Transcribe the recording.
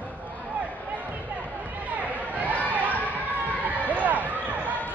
Hit it out.